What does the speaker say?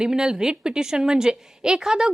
Criminal writ petition म्हणजे एखादं